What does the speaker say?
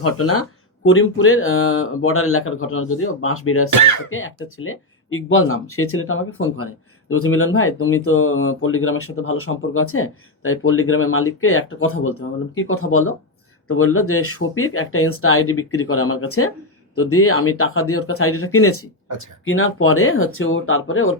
ঘটনা করিমপুরের বর্ডার এলাকার ঘটনা, যদিও বাঁশবেড়িয়া সাইড থেকে একটা ছেলে ইকবাল নাম, সেই ছেলেটা আমাকে ফোন করে, তো বলছে মিলন ভাই তুমি তো পল্লীগ্রামের সাথে ভালো সম্পর্ক আছে, তাই পল্লীগ্রামের মালিককে একটা কথা বলতে হবে। বললাম কি কথা বলো? তো বললো যে শফিক একটা ইনস্টা আইডি বিক্রি করে আমার কাছে, তো দিয়ে আমি টাকা দিয়ে ওর কাছে আইডিটা কিনেছি। আচ্ছা। কেনার পরে হচ্ছে ও তারপরে ওর